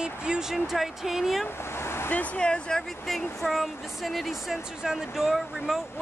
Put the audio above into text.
Fusion Titanium. This has everything from vicinity sensors on the door, remote